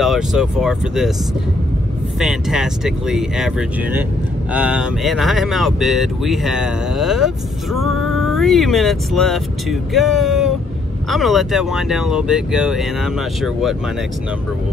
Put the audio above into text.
So far for this fantastically average unit. And I am outbid. We have 3 minutes left to go. I'm gonna let that wind down a little bit go, and I'm not sure what my next number will